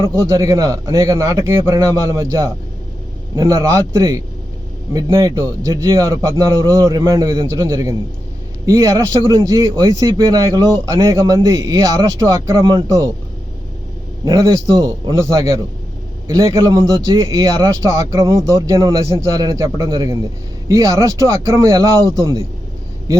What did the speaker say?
వరకు జరిగిన అనేక నాటకీయ పరిణామాల మధ్య నిన్న రాత్రి mid night judge గారు 14 రోజులు రిమాండ్ విధించడం జరిగింది. ఈ అరెస్టు గురించి వైసీపీ నాయకులు అనేక మంది ఈ అరెస్టు అక్రమంటూ నినదిస్తూ ఉండసాగారు. విలేకరుల ముందు వచ్చి ఈ అరెస్టు అక్రమం, దౌర్జన్యం నశించాలని చెప్పడం జరిగింది. ఈ అరెస్టు అక్రమం ఎలా అవుతుంది?